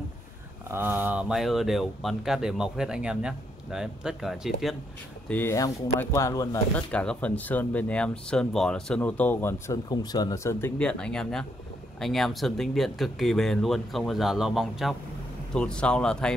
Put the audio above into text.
Mayer đều bắn cát để mộc hết anh em nhé. Đấy, tất cả chi tiết thì em cũng nói qua luôn là tất cả các phần sơn bên em, sơn vỏ là sơn ô tô, còn sơn khung sườn là sơn tĩnh điện anh em nhé. Anh em sơn tĩnh điện cực kỳ bền luôn, không bao giờ lo bong chóc. Thụt sau là thay.